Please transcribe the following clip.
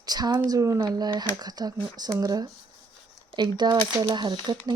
छान जुळून आला आहे हा कथा संग्रह. एकदा वाचायला हरकत नाही.